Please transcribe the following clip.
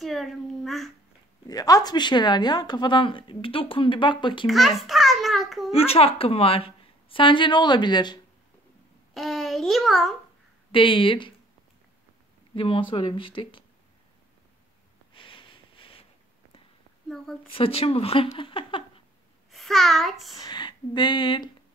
Diyorum ben. At bir şeyler ya. Kafadan bir dokun, bir bak bakayım ne. Kaç tane hakkım var? 3 hakkım var. Sence ne olabilir? Limon. Değil. Limon söylemiştik. Ne oldu? Saçım mı var? Saç. Değil.